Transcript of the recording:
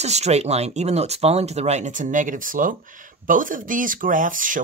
A straight line, even though it's falling to the right and it's a negative slope. Both of these graphs show